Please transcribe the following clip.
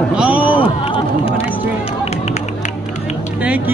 Oh, have a nice trip. Thank you.